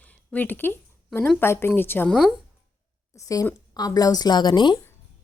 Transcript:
వీటికి మనం పైపింగ్ ఇచ్చాము, సేమ్ ఆ బ్లౌజ్ లాగానే.